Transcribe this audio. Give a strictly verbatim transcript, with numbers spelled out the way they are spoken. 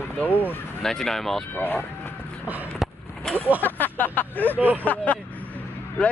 No. ninety-nine miles per hour. What? No way.